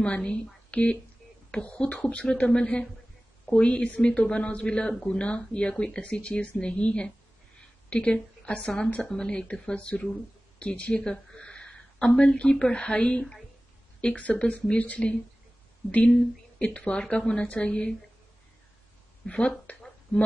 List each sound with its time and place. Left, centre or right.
0.0 s speech: left
10.6 s a sound: left
12.2 s speech: left
14.1 s speech: left
16.6 s speech: left
19.2 s speech: left